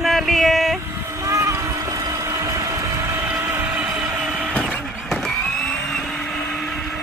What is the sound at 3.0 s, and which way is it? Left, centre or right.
Train, right.